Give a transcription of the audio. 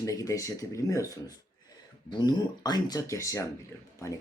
İçindeki dehşeti bilmiyorsunuz. Bunu ancak yaşayan bilir. Bu panik.